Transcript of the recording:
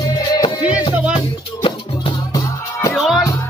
He is the one we all.